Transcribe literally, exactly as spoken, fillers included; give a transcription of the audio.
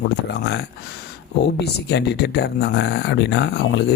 கொடுத்துருக்காங்க. ஓபிசி கேண்டிடேட்டாக இருந்தாங்க அப்படின்னா அவங்களுக்கு.